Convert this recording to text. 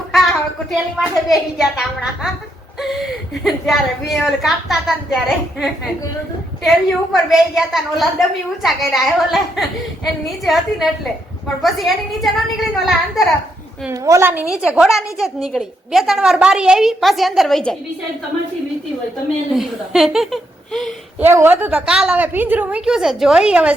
હા, ઠેલી માથે બેસી ગયા તા હમણાં ત્યારે બે ઓલે કાપતા હતા ને ત્યારે ઠેલી ઉપર બેસી ગયા તા ને ઓલા ડમી ઊંચા કર્યા, ઓલા એની નીચે હતી ને એટલે. પણ પછી એની નીચે ન નીકળી ને ઓલા અંદર ઓલાની નીચે ઘોડા નીચે જ નીકળી. બે ત્રણ વાર બારી આવી, પાછી અંદર વહી જાય. બિચારી તમારથી બીતી હોય, તમે એને બીવડાવો. એવું હતું. તો કાલ હવે પિંજરું મૂક્યું છે, જોઈ હવે.